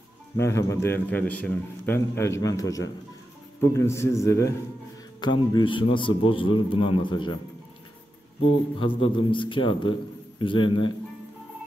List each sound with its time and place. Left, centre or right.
0.4 s a man's voice: centre
8.7 s a man's voice: left